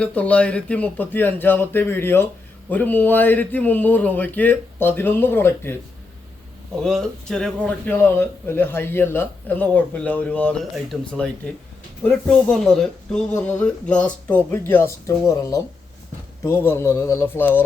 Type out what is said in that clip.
935-ാമത്തെ video. ഒരു 3300 രൂപയ്ക്ക് 11 product. അത് ചെറിയ പ്രൊഡക്റ്റുകളാണ്, വലിയ ഹൈ അല്ല എന്ന കുഴപ്പമില്ല. ഒരുപാട് ഐറ്റംസുകളായിട്ട് ഒരു 2 burner glass top gas stove ഒരെണ്ണം, 2 ബർണർ നല്ല ഫ്ലവർ.